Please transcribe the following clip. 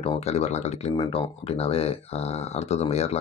கேலிபர்லாம் கழட்டி க்ளீன் பண்ணிட்டோம் அப்படின்னாவே அடுத்தது நம்ம ஏர்லாக்.